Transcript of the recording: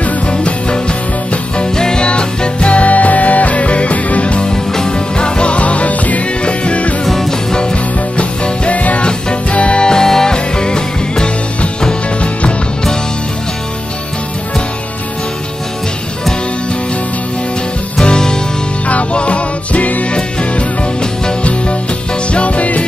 Day after day, I want you. Day after day. I want you. Show me.